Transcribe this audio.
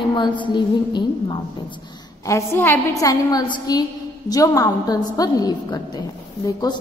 Animals living in mountains, ऐसी habits animals की जो माउंटेन्स पर लिव करते हैं। देखो।